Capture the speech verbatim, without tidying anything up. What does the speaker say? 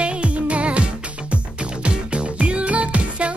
Now you look so.